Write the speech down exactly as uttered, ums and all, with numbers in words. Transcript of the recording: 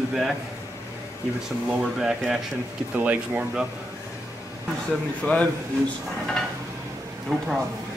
The back, give it some lower back action, get the legs warmed up. two seventy-five is no problem.